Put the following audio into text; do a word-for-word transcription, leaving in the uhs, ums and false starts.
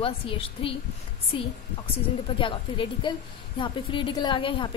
C H three C, oxygen के ऊपर क्या होगा, फ्री रेडिकल, यहाँ पे फ्री रेडिकल आ गया, यहाँ पे।